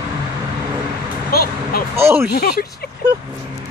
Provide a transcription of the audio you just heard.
Oh! Oh, shit!